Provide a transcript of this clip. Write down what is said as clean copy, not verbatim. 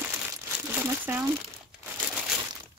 Does that make sound?